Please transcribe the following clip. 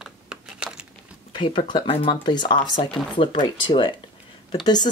Paperclip my monthlies off so I can flip right to it. But this